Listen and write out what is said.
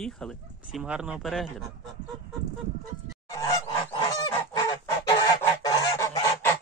Поїхали! Всім гарного перегляду!